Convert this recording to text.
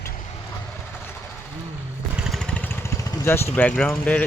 Just ব্যাকগ্রাউন্ডের।